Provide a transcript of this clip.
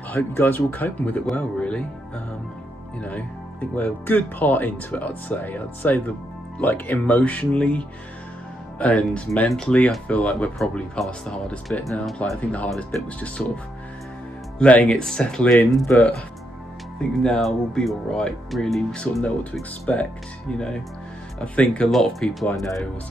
I hope you guys are all coping with it well, really. You know, I think we're a good part into it, I'd say. I'd say the, like, emotionally and mentally, I feel like we're probably past the hardest bit now. Like, I think the hardest bit was just sort of letting it settle in, but I think now we'll be all right, really. We sort of know what to expect, you know. I think a lot of people I know